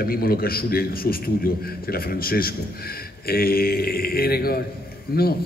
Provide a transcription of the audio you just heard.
Mimmo Locasciulli, il suo studio, c'era Francesco. E Gregorio. No,